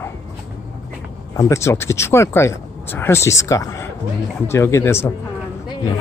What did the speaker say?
단백질 어떻게 추가할까, 할 수 있을까? 이제 여기에 대해서. 예.